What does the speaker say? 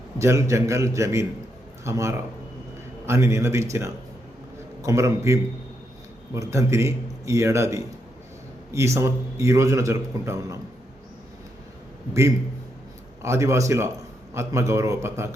జల్ జంగల్ జమీన్ హమారా అని నినదించిన కొమరం భీం వర్ధంతిని ఈ ఏడాది ఈ రోజున జరుపుకుంటా ఉన్నాం. భీం ఆదివాసీల ఆత్మగౌరవ పతాకం.